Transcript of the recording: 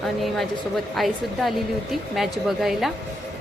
आणि माझ्यासोबत आईसुद्धा आलेली होती मॅच बघायला.